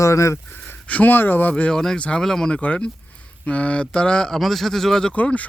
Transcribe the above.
ধরনের সময়ের অভাবে অনেক ঝামেলা মনে করেন, তারা আমাদের সাথে যোগাযোগ করুন।